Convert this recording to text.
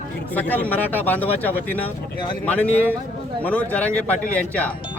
सकल मराठा बांधवाच्या वतीनं माननीय मनोज जरांगे पाटील यांच्या.